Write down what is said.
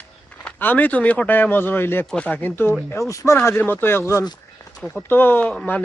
আমি তুমি কটাইয়া মজর হইলে এক কথা, কিন্তু উসমান হাদির মতো একজন কত মানে।